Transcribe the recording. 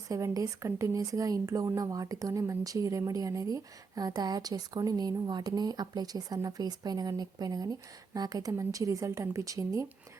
7 days కంటిన్యూస్గా ఇంట్లో ఉన్న వాటితోనే మంచి రెమెడీ అనేది తయారు చేసుకొని నేను వాటినే అప్లై చేశాను నా ఫేస్ పైన కానీ నెక్ పైన కానీ. నాకైతే మంచి రిజల్ట్ అనిపించింది.